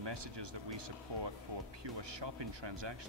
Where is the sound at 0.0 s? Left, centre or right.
Right.